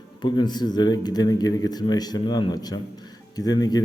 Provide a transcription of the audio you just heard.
Bugün sizlere gideni geri getirme işlemini anlatacağım. Gideni geri